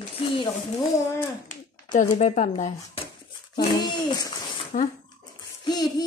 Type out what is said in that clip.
ที่เราก็สิโง่มาก เจ้าสิไปปั๊มใด ที่ ฮะ ที่